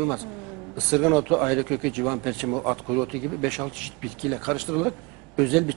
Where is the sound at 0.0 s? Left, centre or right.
Centre.